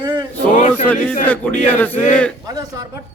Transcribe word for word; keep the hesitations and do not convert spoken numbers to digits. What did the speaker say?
சோசலிச குடியரசு. மதசார்பற்ற.